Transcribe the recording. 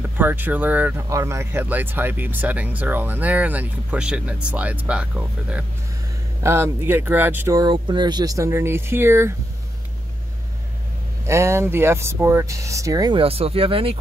Departure alert, automatic headlights, high beam settings are all in there, and then you can push it and it slides back over there. You get garage door openers just underneath here, and the F Sport steering wheel. So if you have any